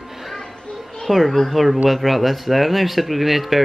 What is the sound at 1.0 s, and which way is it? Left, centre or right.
Speech, centre.